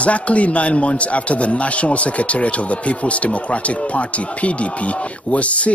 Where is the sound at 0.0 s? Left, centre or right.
Left.